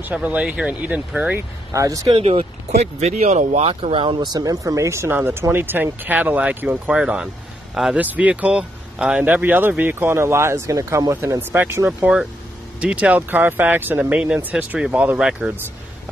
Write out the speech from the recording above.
Chevrolet here in Eden Prairie. Just going to do a quick video and a walk around with some information on the 2010 Cadillac you inquired on. This vehicle and every other vehicle on our lot is going to come with an inspection report, detailed Carfax, and a maintenance history of all the records.